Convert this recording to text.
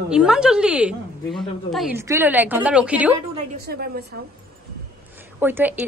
ইমান জল্দি? 2 ঘণ্টাৰ ভিতৰত। তই ইলটোৱে লৈ ল, 1 ঘণ্টা ৰখি দিওঁ। ওলাই দিয়কচোন এবাৰ, মই চাওঁ। ঐ, তই।